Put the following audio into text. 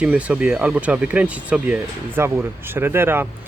Musimy sobie, albo trzeba wykręcić sobie zawór shreddera.